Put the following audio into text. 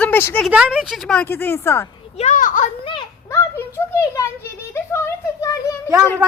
Beşik'te gider mi hiç markete insan? Ya anne, ne yapayım, çok eğlenceliydi. Sonra tekerleğimi Yağmur.